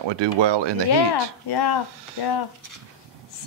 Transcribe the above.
Would do well in the heat. Yeah.